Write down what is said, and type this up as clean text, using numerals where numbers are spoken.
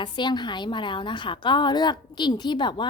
เซี่ยงไฮ้มาแล้วนะคะ ก็เลือกกิ่งที่แบบว่า